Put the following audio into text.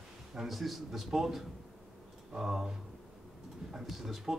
And this is the spot.